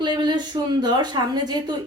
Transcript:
লেভেলের সুন্দর। সামনে যেহেতু